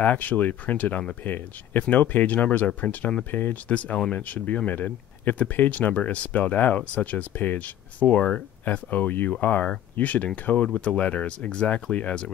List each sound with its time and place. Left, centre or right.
0.0 s speech: left
3.6 s speech: left